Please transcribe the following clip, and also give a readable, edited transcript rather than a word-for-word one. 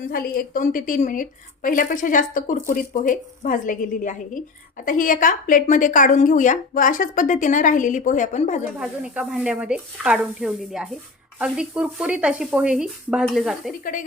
झाली एक 2 ते 3 मिनिट. पहिल्यापेक्षा जास्त कुरकुरीत पोहे भाजले गेलेली आहे ही. आता ही एका प्लेटमध्ये काढून घेऊया व अशाच पद्धतीनं राहिलेली पोहे आपण भाजून भाजून एका भांड्यामध्ये काढून ठेवलेली आहे. अगदी कुरकुरीत अशी पोहे ही भाजले जाते. इकडे.